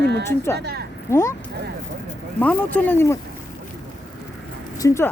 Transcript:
진짜. 어? 15,000원이면 진짜.